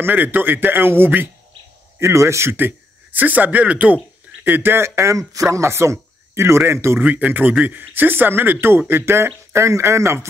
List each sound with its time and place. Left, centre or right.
0.0 s speech: right
2.0 s speech: right
2.5 s speech: right
4.5 s speech: right
7.0 s speech: right